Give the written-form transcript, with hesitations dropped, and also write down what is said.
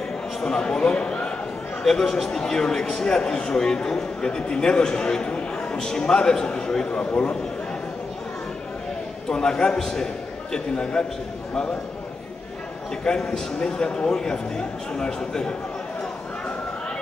Στον Απόλλων, έδωσε στην κυριολεξία τη ζωή του, γιατί την έδωσε τη ζωή του, τον σημάδεψε τη ζωή του Απόλλων, τον αγάπησε και την αγάπησε την ομάδα και κάνει τη συνέχεια του όλη αυτή στον Αριστοτέλη.